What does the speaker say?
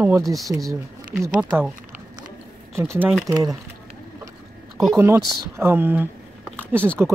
What this is? It's butter. 29 TL. Coconuts. This is coconut.